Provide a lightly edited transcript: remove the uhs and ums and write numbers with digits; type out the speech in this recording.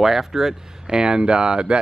After it, and